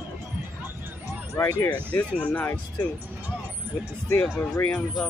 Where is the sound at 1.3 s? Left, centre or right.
Left.